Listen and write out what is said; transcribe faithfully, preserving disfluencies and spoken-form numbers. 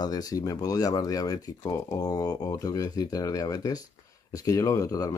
De si me puedo llamar diabético o, o tengo que decir tener diabetes, es que yo lo veo totalmente.